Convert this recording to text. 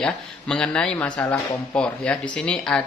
Ya, mengenai masalah kompor ya. Di sini.